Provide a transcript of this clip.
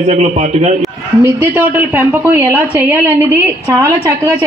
వైజాగ్లో పాటుగా మిద్దె తోటల పెంపకం ఎలా చేయాలనేది చాలా చక్కగా.